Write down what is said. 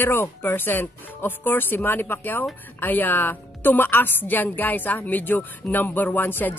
Of course, si Manny Pacquiao ay tumaas dyan, guys, ah. Medyo number 1 siya.